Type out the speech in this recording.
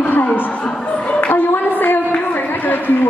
Oh, you want to say a few words? A few.